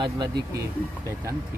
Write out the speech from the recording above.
समाजवादी की पहचान थी।